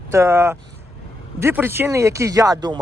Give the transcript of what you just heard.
Дві причини, які я думаю.